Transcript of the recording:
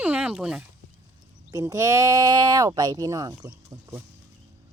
งามพุ่นน่ะ เป็นแถวไปพี่น้องพุ่นพุ่นพุ่น